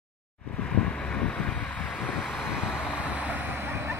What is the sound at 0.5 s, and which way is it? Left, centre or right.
Vehicle, centre.